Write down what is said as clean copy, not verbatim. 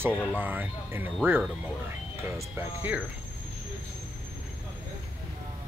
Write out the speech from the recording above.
Over line in the rear of the motor, because back here.